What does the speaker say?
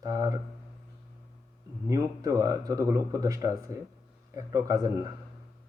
তার নিয়োগ দেওয়া যতগুলো উপদেষ্টা আছে একটাও কাজের না।